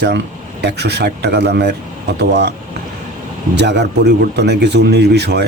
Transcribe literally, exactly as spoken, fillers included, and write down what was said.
চান একশো ষাট টাকা দামের, অথবা জায়গার পরিবর্তনে কিছু উনিশ বিশ হয়।